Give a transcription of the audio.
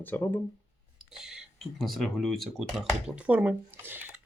Це робимо. Тут у нас регулюється кут нахилу платформи.